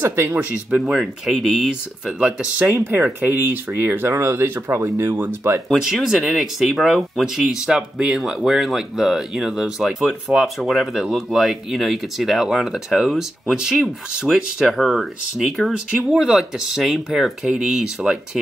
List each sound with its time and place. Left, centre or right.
0.0 s speech: right
0.7 s speech: centre
2.7 s speech: right
5.7 s speech: centre
15.7 s speech: centre